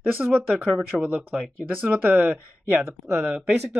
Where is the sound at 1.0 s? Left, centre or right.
Right.